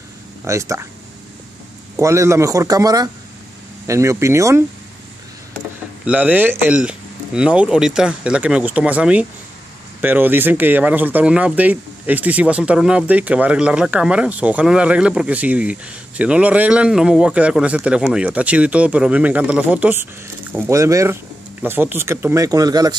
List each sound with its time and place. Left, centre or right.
0.5 s speech: centre
2.0 s speech: centre
6.0 s speech: centre